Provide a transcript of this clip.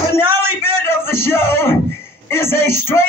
Finale bit of the show is a straight.